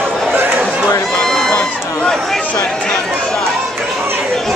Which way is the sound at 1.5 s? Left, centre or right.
Centre.